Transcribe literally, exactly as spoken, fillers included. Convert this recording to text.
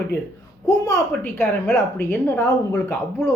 வேண்டியது. கூமாப்பட்டிக்காரன் மேலே அப்படி என்னடா உங்களுக்கு அவ்வளோ?